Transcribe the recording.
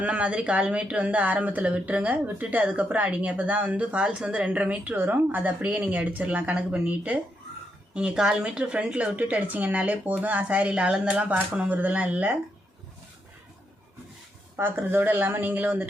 சொன்ன மாதிரி 1/4 மீட்ரு வந்து ஆரம்பத்தில் விட்டுருங்க. விட்டுட்டு அதுக்கப்புறம் அடிங்க. அப்போ தான் வந்து ஃபால்ஸ் வந்து 2.5 மீட்ரு வரும். அதை அப்படியே நீங்கள் அடிச்சிடலாம் கணக்கு பண்ணிவிட்டு. நீங்கள் 1/4 மீட்ரு ஃப்ரண்ட்டில் விட்டுட்டு அடிச்சிங்கனாலே போதும். சாரியில் அளந்தெல்லாம் பார்க்கணுங்கிறதெல்லாம் இல்லை. பார்க்குறதோடு இல்லாமல் நீங்களும் வந்துட்டு.